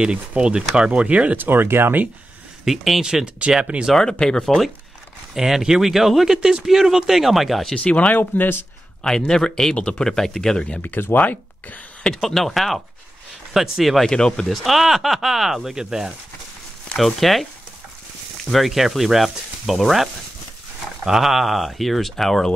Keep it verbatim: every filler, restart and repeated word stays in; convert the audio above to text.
Folded cardboard here. That's origami, the ancient Japanese art of paper folding. And here we go. Look at this beautiful thing. Oh my gosh. You see, when I open this, I'm never able to put it back together again because why? I don't know how. Let's see if I can open this. Ah, ha, ha, look at that. Okay. Very carefully wrapped bubble wrap. Ah, here's our